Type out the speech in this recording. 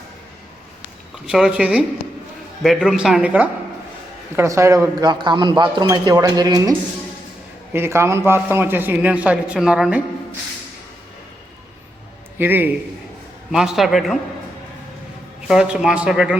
చూడొచ్చు, ఇది బెడ్రూమ్స్ అండి. ఇక్కడ సైడ్ ఒక కామన్ బాత్రూమ్ అయితే ఇవ్వడం జరిగింది. ఇది కామన్ బాత్రూమ్ వచ్చేసి ఇండియన్ స్టైల్ ఇచ్చి ఉన్నారండి. ఇది మాస్టర్ బెడ్రూమ్ చూడొచ్చు, మాస్టర్ బెడ్రూమ్.